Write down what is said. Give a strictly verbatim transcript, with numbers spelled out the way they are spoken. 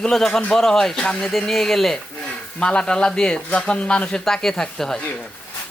এগুলো যখন বড় হয় সামনে দিয়ে নিয়ে গেলে মালা টালা দিয়ে যখন মানুষের তাকিয়ে থাকতে হয়। জি ভাই।